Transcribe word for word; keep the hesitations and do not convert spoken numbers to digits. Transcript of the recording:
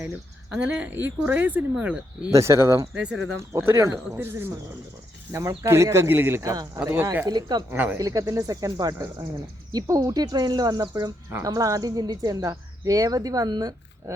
അങ്ങനെ ഈ കുറേ സിനിമകൾ, ഈ ദശരഥം, ദശരഥം, ഒത്തിരിയുണ്ട്. ഒത്തിരി സിനിമകളുണ്ട്. നമ്മൾക്ക് കിലുക്കം കിലുകിലുക്കം, ആ, അതെ, ആ, കിലുക്കം, അതെ. കിലുക്കത്തിന്റെ സെക്കൻഡ് പാർട്ട്. അങ്ങനെ ഇപ്പൊ ഊട്ടി ട്രെയിനിൽ വന്നപ്പോഴും നമ്മൾ ആദ്യം ചിന്തിച്ചത് എന്താ, രേവതി വന്ന്.